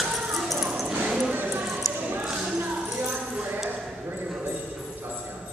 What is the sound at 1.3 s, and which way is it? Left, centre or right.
Clip-clop, right.